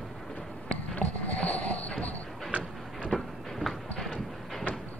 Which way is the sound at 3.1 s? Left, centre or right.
Centre.